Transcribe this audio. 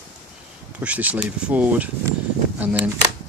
Push this lever forward and then